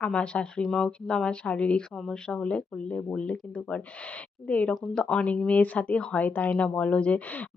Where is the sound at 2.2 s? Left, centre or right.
Centre.